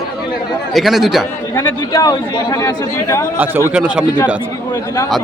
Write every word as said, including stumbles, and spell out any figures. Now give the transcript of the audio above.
এখানে দুইটা। এখানে দুইটা, ওই যে এখানে আছে দুইটা। আচ্ছা, ওইখানে সামনে দুইটা আছে। বিক্রি করে দিলাম। আর।